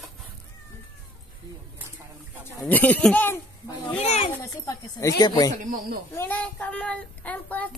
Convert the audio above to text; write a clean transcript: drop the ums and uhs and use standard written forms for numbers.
Miren, miren. ¿Es que pues? Miren cómo han puesto.